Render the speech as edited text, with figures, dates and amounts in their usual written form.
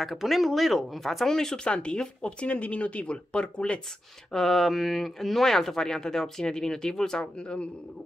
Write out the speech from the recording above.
Dacă punem little în fața unui substantiv, obținem diminutivul, părculeț. Nu ai altă variantă de a obține diminutivul sau.